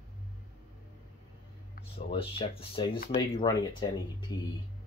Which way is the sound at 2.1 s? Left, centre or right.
Centre.